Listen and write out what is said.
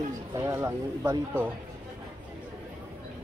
Kaya lang, yung iba rito,